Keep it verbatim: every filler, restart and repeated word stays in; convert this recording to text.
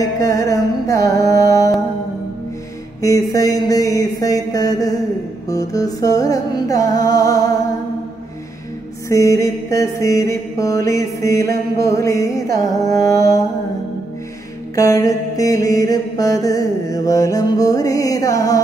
கரம்தான் இசைந்து இசைத்தது புது சொரம்தான். சிரித்த சிரிப்பொலி சிலம்பொலிதான், கழுத்தில் இருப்பது வலம்புரிதான்.